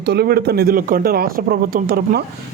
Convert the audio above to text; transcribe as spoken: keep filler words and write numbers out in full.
తొలి విడత నిధులకు, అంటే రాష్ట్ర ప్రభుత్వం తరపున.